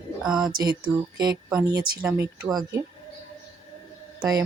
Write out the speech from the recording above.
যেহেতু কেক বানিয়েছিলাম একটু আগে, তাই।